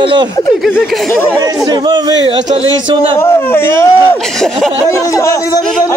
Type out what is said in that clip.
Sí, mami, hasta le hizo una pija. Dale, dale, dale.